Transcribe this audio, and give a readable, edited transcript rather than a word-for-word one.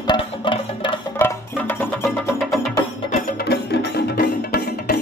(no speech)